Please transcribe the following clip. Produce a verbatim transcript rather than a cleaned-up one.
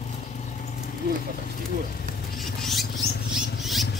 Figura, patrão, segura.